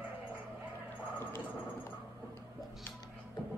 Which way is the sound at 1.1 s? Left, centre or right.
Left.